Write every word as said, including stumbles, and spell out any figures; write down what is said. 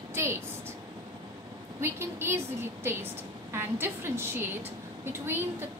Taste. We can easily taste and differentiate between the